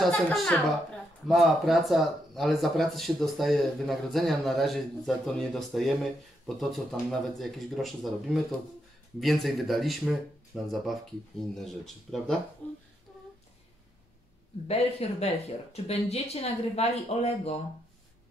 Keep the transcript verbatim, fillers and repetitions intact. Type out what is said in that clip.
Czasem trzeba Taka mała praca. Mała praca, ale za pracę się dostaje wynagrodzenia, na razie za to nie dostajemy, bo to, co tam nawet jakieś grosze zarobimy, to więcej wydaliśmy na zabawki i inne rzeczy, prawda? Belchior, Belchior, czy będziecie nagrywali o Lego?